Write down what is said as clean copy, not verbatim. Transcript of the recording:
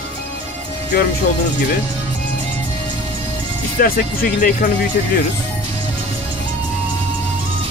Görmüş olduğunuz gibi. İstersek bu şekilde ekranı büyütebiliyoruz.